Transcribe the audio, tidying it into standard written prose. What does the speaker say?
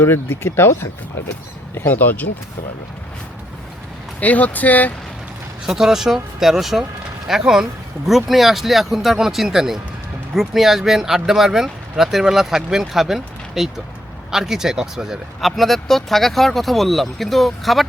ভেতরের দিকেটাও থাকতে পারবেন, এখানে 10 জন থাকতে পারবেন। এই হচ্ছে 1700, 1300। এখন গ্রুপ নিয়ে আসলে এখন তো আর কোনো চিন্তা নেই, গ্রুপ নিয়ে আসবেন, আড্ডা মারবেন, রাতের বেলা থাকবেন, খাবেন, এই তো। আর কি চাই কক্সবাজারে? আপনাদের তো থাকা খাওয়ার কথা বললাম, কিন্তু খাবার।